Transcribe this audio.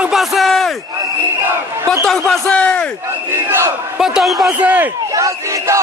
Pasir! Potong pasir! Potong pasir!